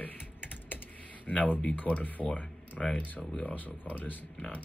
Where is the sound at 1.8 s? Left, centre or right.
Left.